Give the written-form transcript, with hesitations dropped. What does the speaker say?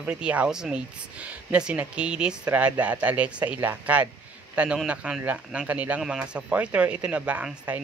Celebrity housemates na sina KD Estrada at Alexa Ilacad. Tanong ng kanilang mga supporter, ito na ba ang sign?